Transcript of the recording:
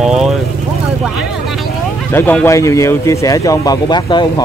Ôi. Của người Quảng người ta hay nướng. Để con quay nhiều nhiều chia sẻ cho ông bà cô bác tới ủng hộ.